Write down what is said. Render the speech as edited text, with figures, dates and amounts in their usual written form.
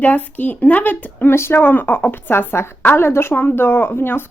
Adidaski. Nawet myślałam o obcasach, ale doszłam do wniosku,